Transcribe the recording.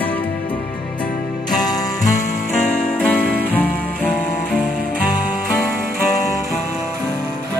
(no speech)